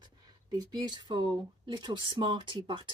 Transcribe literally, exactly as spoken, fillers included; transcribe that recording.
These beautiful little smarty buttons.